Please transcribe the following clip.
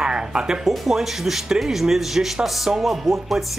Até pouco antes dos 3 meses de gestação, o aborto pode ser